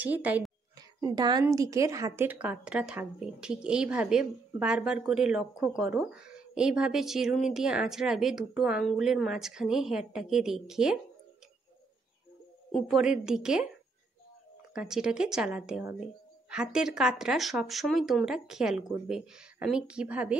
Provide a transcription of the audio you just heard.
তাই ডান দিকের হাতের কাতরা থাকবে। ঠিক এইভাবে বারবার করে লক্ষ্য করো। এইভাবে চিরুনি দিয়ে আঁচড়াবে, দুটো আঙ্গুলের মাঝখানে হেয়ারটাকে রেখে উপরের দিকে কাঁচিটাকে চালাতে হবে। হাতের কাতরা সবসময় তোমরা খেয়াল করবে আমি কিভাবে।